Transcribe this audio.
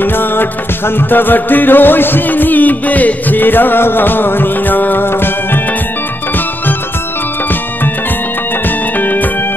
ہناٹ، خنتوٹ روشنی بے چراغان ہناٹ۔